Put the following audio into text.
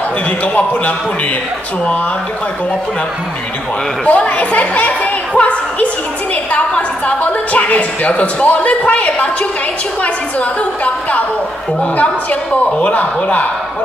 你讲我不男不女，怎？你看讲我不男不女，你看。无啦，会使短这看是伊是真的查埔是查某，你看。一条做。无，你看伊目睭共伊唱歌的时阵啊，你有感觉无？有感情无？无啦，无啦。我。